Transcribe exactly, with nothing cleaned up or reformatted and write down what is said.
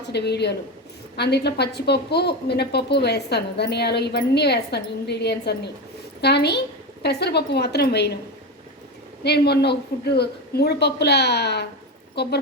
వీడియోలు. అందుట్లో పచ్చిపప్పు, మినపప్పు వేస్తాను, ధనియాలు ఇవన్నీ వేస్తాను, ఇంగ్రీడియంట్స్ అన్నీ. కానీ పెసరపప్పు మాత్రం వేయను. నేను మొన్న ఫుడ్ మూడు పప్పుల కొబ్బరి.